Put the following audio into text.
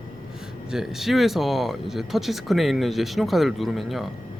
이제 CU에서 이제 터치 스크린에 있는 이제 신용카드를 누르면요.